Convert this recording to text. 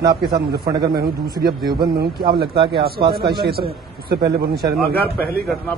आपके साथ मुजफ्फरनगर में हूँ, दूसरी अब देवबंद में हूँ। क्या लगता है कि आसपास का क्षेत्र उससे पहले बुलंदशहर में? अगर पहली घटना।